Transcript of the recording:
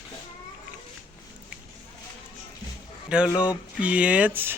এটা হলো পিএইচ।